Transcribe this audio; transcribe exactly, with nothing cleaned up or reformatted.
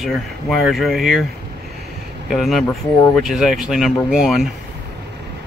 Our wires right here. Got a number four, which is actually number one.